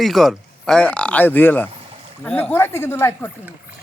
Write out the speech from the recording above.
ই কর, আয় আয় ধুয়েলা। আপনি গোড়াইতে কিন্তু লাইভ করতে হবে।